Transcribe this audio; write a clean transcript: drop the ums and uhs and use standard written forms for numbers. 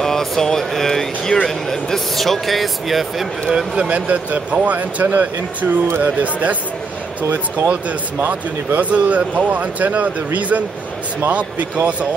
So here in this showcase we have implemented a power antenna into this desk. So it's called the Smart Universal Power Antenna. The reason smart because